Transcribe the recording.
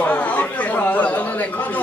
Ah, ok. Però non è.